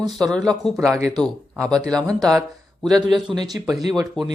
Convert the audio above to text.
सरोजला खूप राग येतो. आबा तिला म्हणतात, उद्या तुझ्या सुनेची पहिली वटपौर्णिमा.